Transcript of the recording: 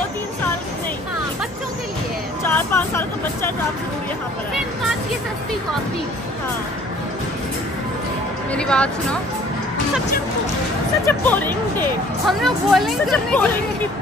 2-3 साल नहीं, हाँ, बच्चों के लिए। 4-5 साल का बच्चा है तो आप जरूर यहाँ पर आए। ये सस्ती कॉफी। हाँ। मेरी बात सुनो। Such a boring day. हम लोग बॉलिंग करने के लिए।